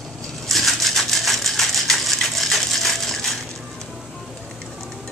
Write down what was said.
(no speech)